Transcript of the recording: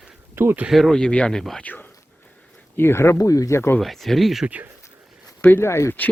Тут героїв я не бачу. Їх грабують, як овець, ріжуть, пиляють.